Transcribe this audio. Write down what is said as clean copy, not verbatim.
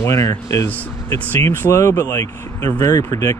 Winter is it seems slow, but like they're very predictable.